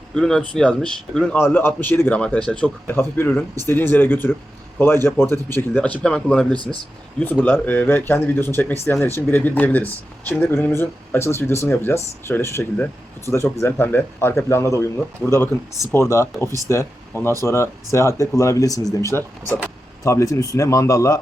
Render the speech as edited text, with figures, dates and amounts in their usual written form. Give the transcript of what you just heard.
Ürün ölçüsünü yazmış. Ürün ağırlığı 67 gram arkadaşlar. Çok hafif bir ürün. İstediğiniz yere götürüp kolayca portatif bir şekilde açıp hemen kullanabilirsiniz. YouTuber'lar ve kendi videosunu çekmek isteyenler için birebir diyebiliriz. Şimdi ürünümüzün açılış videosunu yapacağız. Şöyle şu şekilde. Kutusu da çok güzel, pembe. Arka planla da uyumlu. Burada bakın sporda, ofiste, ondan sonra seyahatte kullanabilirsiniz demişler. Mesela tabletin üstüne mandalla.